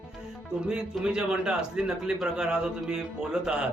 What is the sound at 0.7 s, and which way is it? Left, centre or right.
Speech, centre.